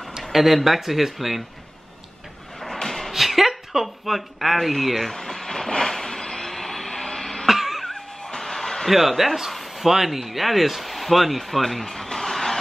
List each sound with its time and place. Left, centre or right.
0.2 s speech: centre
2.6 s a sound: centre
3.1 s speech: centre
5.1 s vehicle: centre
5.8 s a sound: centre
7.4 s a sound: centre
7.9 s music: left
8.4 s music: centre
8.9 s speech: centre